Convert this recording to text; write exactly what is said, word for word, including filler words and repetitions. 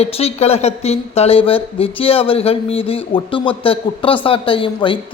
வெற்றி கழகத்தின் தலைவர் விஜய் அவர்கள் மீது ஒட்டுமொத்த குற்றச்சாட்டையும் வைத்து.